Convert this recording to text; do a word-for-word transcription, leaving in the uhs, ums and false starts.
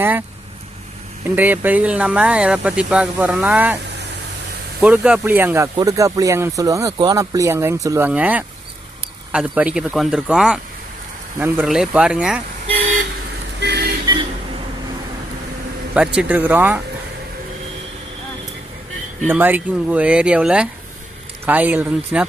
இன்றைய பதிவில் நம்ம எதை பற்றி பார்க்க போகிறோம்னா, கொடுக்கா புளியங்காய், கொடுக்கா புளியங்கன்னு சொல்லுவாங்க, கோண புளியங்காய்ன்னு சொல்லுவாங்க. அது பறிக்கிறதுக்கு வந்திருக்கோம் நண்பர்களே. பாருங்கள், பறிச்சிட்ருக்குறோம். இந்த மாதிரி உங்கள் ஏரியாவில் காய்கள் இருந்துச்சுன்னா.